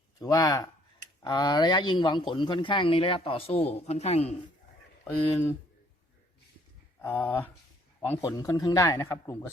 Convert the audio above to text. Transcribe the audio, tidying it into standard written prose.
ถือว่า ระยะยิงหวังผลค่อนข้างในระยะต่อสู้ค่อนข้าง ปืน หวังผลค่อนข้างได้นะครับ กลุ่มกระ